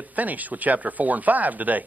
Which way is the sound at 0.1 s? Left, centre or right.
Right.